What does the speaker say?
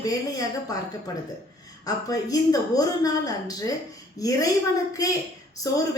வேலையாக பார்க்கப்படுது. அப்ப இந்த ஒரு நாள் அன்று இறைவனுக்கே சோறு.